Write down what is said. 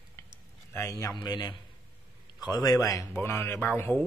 Đây nhông đây anh em, khỏi phê bàn, bộ nồi này bao hú.